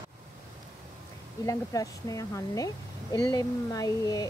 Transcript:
ඊළඟ ප්‍රශ්නය අහන්නේ LMIA.